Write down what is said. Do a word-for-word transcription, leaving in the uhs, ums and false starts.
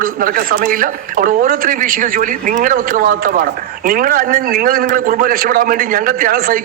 നടക്കാൻ സമയമില്ല. അവിടെ ഓരോരുത്തരെയും വീക്ഷിക്കുന്ന ജോലി നിങ്ങളുടെ ഉത്തരവാദിത്തമാണ്. നിങ്ങളുടെ അന്യം നിങ്ങൾ നിങ്ങളുടെ കുടുംബം രക്ഷപ്പെടാൻ വേണ്ടി ഞങ്ങൾ ത്യാഗം സഹിക്കും.